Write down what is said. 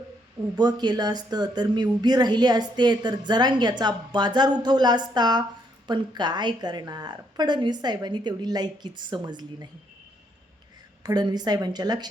उभं केलं असतं तर मी उभी राहिले असते तर जरांग्याचा बाजार उठवला असता. पण काय करणार, फडणवीस साहेबांनी तेवढी लायकीच समजली नाही. फडणवीस साहेबांच्या लक्षात.